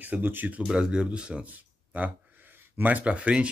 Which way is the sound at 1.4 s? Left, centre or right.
Right.